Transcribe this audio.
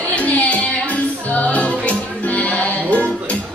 Millionaire, so freaking mad.